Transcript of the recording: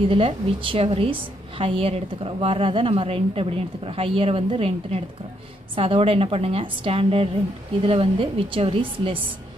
இதில் which ever is higher எடுத்துக்கிறோம். வர்றதை நம்ம ரெண்ட் அப்படின்னு எடுத்துக்கிறோம். ஹையரை வந்து ரெண்ட்டுன்னு எடுத்துக்கிறோம். ஸோ அதோட என்ன பண்ணுங்கள், ஸ்டாண்டர்ட் ரெண்ட். இதில் வந்து which ever is less.